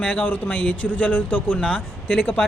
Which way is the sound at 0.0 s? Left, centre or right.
Left.